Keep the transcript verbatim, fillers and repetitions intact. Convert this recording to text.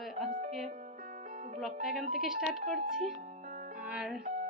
আজকে ব্লগটা এখান থেকে স্টার্ট করছি। আর।